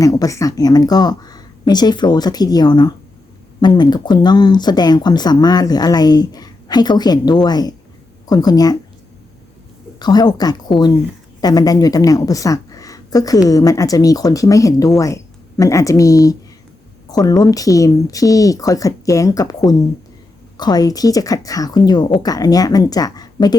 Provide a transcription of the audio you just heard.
หน่งอุปสรรคเนี่ยมันก็ไม่ใช่ flow สักทีเดียวเนาะ มันเหมือนกับคุณต้องแสดงความสามารถหรืออะไรให้เขาเห็นด้วย คนคนนี้ เขาให้โอกาสคุณ แต่มันดันอยู่ตำแหน่งอุปสรรค ก็คือมันอาจจะมีคนที่ไม่เห็นด้วย มันอาจจะมี คนร่วมทีมที่คอยขัดแย้งกับคุณ คอยที่จะขัดขาคุณอยู่ โอกาสอันเนี้ยมันจะไม่ได้